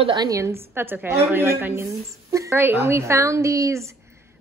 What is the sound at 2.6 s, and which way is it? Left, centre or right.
A woman's voice, right.